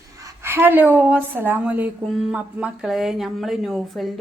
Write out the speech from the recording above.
Hello, അസ്സലാമു അലൈക്കും. അപ്പം മക്കളെ, നമ്മൾ നൗഫലിന്റെ